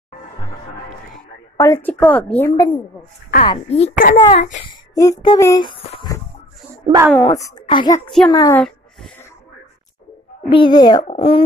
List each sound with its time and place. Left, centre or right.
1.6 s speech: centre
3.4 s a child's voice: left
4.9 s speech: centre
6.9 s a woman's voice: centre
7.2 s speech: centre
10.5 s a child's voice: centre